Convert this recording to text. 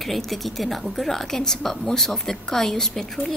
Kereta kita nak bergerak kan, sebab most of the car use petroleum.